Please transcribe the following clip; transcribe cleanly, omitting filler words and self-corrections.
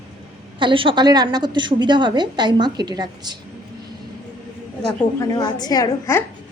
তাহলে সকালে রান্না করতে সুবিধা হবে, তাই মা কেটে রাখছে। দেখো ওখানেও আছে আরও। হ্যাঁ।